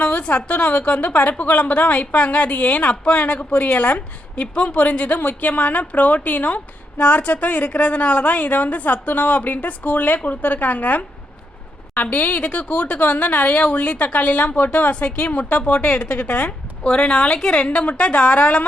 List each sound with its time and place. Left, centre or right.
0.0 s a woman's voice: left
5.2 s a woman's voice: left
12.1 s a woman's voice: left
16.9 s a woman's voice: centre
17.7 s a woman's voice: left